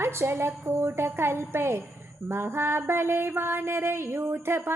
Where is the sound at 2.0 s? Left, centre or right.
Right.